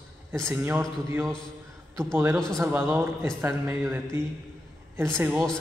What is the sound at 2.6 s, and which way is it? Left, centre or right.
Speech, centre.